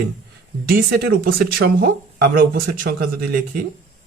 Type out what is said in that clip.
D সেটের উপসেট সমূহ, আমরা উপসেট সংখ্যা যদি লিখি।